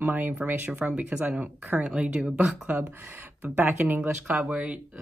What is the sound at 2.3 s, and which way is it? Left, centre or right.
Speech, right.